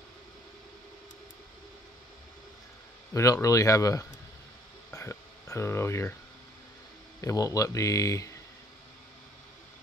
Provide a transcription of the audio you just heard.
We don't really have a, I don't know here. It won't let me.